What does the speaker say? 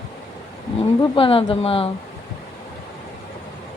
ரொம்ப பண்ணாதம்மா.